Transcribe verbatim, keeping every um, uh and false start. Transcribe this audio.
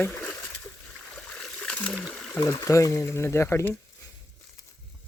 હાલો, ધોઈને તમને દેખાડીએ.